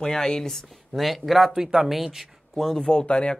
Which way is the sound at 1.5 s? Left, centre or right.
Centre.